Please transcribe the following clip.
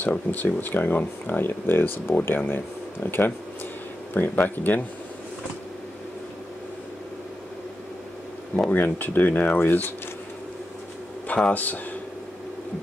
So we can see what's going on. Yeah, there's the board down there. Okay, bring it back again. And what we're going to do now is pass